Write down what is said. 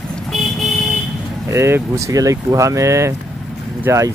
ए घुस गेलै कुहा में जाई।